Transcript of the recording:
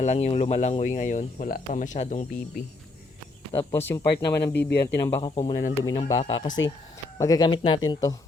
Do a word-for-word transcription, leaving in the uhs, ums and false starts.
Lang yung lumalangoy ngayon. Wala pa masyadong bibi. Tapos yung part naman ng bibi, ang tinambakan ko muna ng dumi ng baka kasi magagamit natin to.